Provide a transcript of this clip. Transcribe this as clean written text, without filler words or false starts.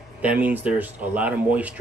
That means there's a lot of moisture.